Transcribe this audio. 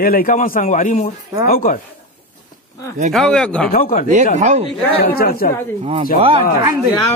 ये लइका मन संगवारी मोर। हाँ। अउ कर। एक घाव, एक घाव। एक घाव कर दे। एक घाव। चल, चल, चल। हाँ, बस, जान दे।